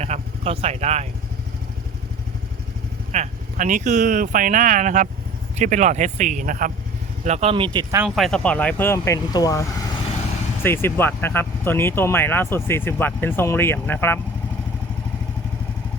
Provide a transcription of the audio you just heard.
นะครับ ก็ใส่ได้ อ่ะ อันนี้คือไฟหน้านะครับ ที่เป็นหลอด H4 นะครับ แล้วก็มีติดตั้งไฟสปอตไลท์เพิ่มเป็นตัว 40 วัตต์นะครับ ตัวนี้ตัวใหม่ล่าสุด 40 วัตต์เป็นทรงเหลี่ยมนะครับ